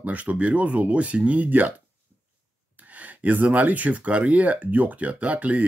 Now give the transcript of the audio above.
Что березу лоси не едят из-за наличия в коре дегтя. Так ли